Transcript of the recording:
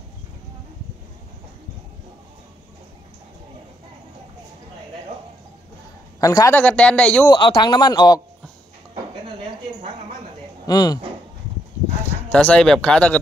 คันขาตั๊กแตนได้อยู่ เอาถังน้ำมันออก ก็นั่นแหละ เตรียมถังน้ำมันนั่นแหละ ถ้าใส่แบบขาตั๊ก